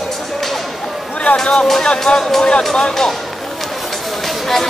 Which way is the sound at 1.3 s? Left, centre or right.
Left.